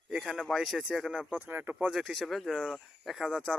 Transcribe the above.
এখানে বা এসেছি এখানে প্রথমে একটা প্রজেক্ট হিসেবে যে 1000 চারা।